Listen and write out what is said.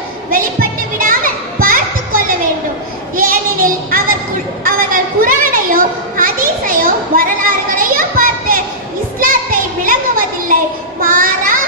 வெளிப்பட்டு விடாமல் பார்த்து கொள்ள வேண்டும். ஏனெனில் அவர்கள் குரானையோ ஹதீஸையோ வரலாறுகளையோ பார்த்து இஸ்லாத்தை விளங்குவதில்லை. மாறாக.